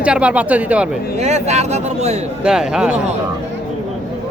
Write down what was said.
চারবার বাচ্চা দিতে পারবে। চার দাঁতের বয়স। তাই? হ্যাঁ।